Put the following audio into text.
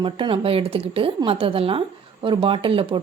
மட்டும் நம்ம எடுத்துக்கிட்டு மற்றதெல்லாம் ஒரு பாட்டிலில் போட்டு.